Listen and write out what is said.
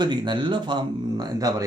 നല്ല ഫാം എന്താ പറയുക.